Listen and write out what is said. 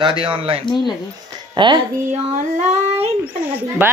दादी ऑनलाइन। नहीं लगे। हैं? दादी ऑनलाइन।